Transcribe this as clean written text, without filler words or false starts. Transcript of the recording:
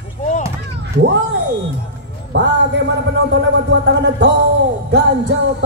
Woi, bagaimana penonton lewat dua tangan dan ganjal.